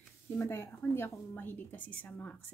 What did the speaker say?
Hindi man tayo, ako hindi ako mahilig kasi sa mga